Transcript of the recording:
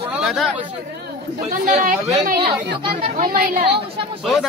दादा. दुकानदार आहेत महिला, दुकानदार महिला. हो.